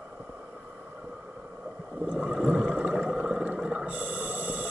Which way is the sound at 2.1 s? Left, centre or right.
Right.